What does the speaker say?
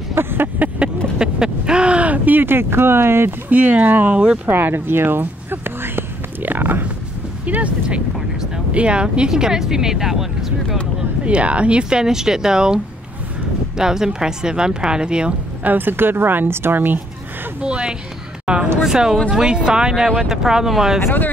You did good. Yeah, we're proud of you. Good boy. Yeah. He does the tight corners, though. Yeah, you can get. Surprised we made that one because we were going a little bit. Yeah, you finished it though. That was impressive. I'm proud of you. That was a good run, Stormy. Good boy. So we find out what the problem was. I know they're